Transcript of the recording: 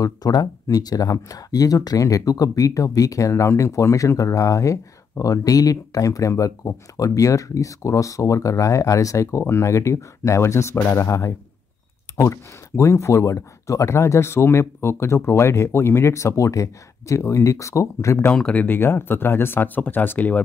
थोड़ा नीचे रहा। ये जो ट्रेंड है took a bit of weak है, राउंडिंग फॉर्मेशन कर रहा है daily time framework को और बियर इस क्रॉस ओवर कर रहा है RSI को और नेगेटिव डाइवर्जेंस बढ़ा रहा है। और गोइंग फॉरवर्ड जो 18,100 में का जो प्रोवाइड है वो इमीडिएट सपोर्ट है जो इंडेक्स को ड्रिप डाउन कर देगा 17,750 के लेवल।